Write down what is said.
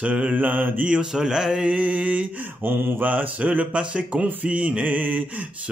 Ce lundi au soleil, on va se le passer confiné.